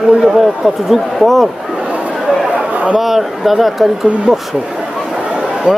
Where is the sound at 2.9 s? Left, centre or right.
Centre.